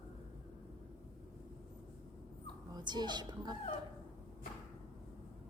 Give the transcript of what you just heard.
뭐지 싶은가 보다.